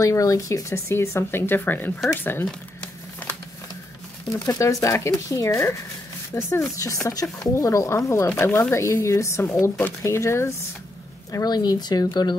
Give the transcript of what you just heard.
Really, really cute to see something different in person. I'm gonna put those back in here. This is just such a cool little envelope. I love that you use some old book pages. I really need to go to the